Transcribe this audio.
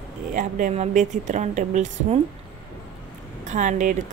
આપણે એમાં 2થી 3 table spoon ખાંડ એડ.